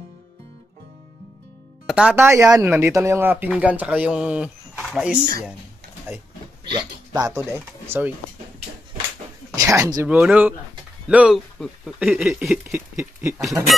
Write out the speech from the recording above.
Tata, yan. Nandito na yung pinggan tsaka yung mais. Yan. Ay, yeah, plato eh. Sorry. Yan, si Bruno. Hello.